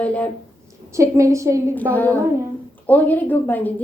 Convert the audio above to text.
Böyle Çekmeli şeyli bağlıyorlar ya. Ona gerek yok bence.